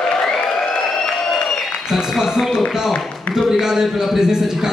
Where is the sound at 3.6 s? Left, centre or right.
Centre.